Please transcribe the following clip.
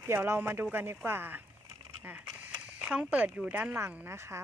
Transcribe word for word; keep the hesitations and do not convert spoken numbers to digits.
เดี๋ยวเรามาดูกันดีกว่า อ่ะ ช่องเปิดอยู่ด้านหลังนะคะ